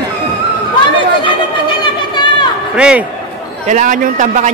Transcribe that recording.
Pre, kailangan yung tambakan.